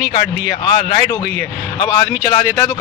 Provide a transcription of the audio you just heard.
काट दी है, राइट हो गई है। अब आदमी चला देता है तो।